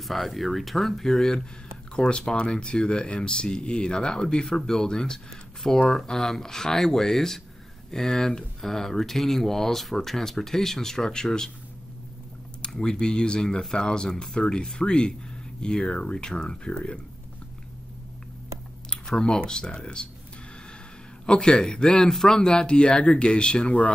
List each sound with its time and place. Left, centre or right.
0.0 s speech: centre
12.7 s speech: centre
18.9 s speech: centre
21.3 s speech: centre